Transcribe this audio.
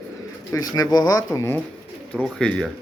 Тобто небагато, ну трохи є.